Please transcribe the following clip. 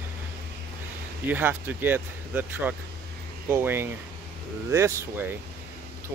You have to get the truck going this way.